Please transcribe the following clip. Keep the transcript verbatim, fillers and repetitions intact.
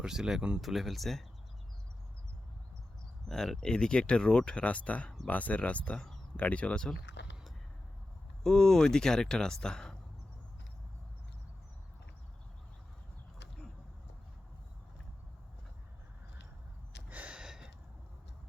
করছিল, এখন তুলে ফেলছে। আর এদিকে একটা রোড, রাস্তা, বাসের রাস্তা, গাড়ি চলাচল। ও ওইদিকে আরেকটা রাস্তা।